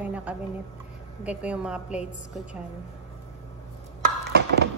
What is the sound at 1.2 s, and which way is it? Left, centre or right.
Speech, centre.